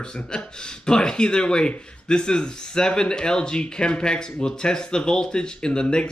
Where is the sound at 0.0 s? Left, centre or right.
Left.